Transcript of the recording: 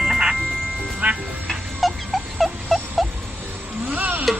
นะคะ มา